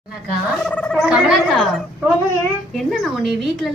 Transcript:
கமலாக்கா, கமலாக்கா, என்ன நான் உன்னை வீட்டுல.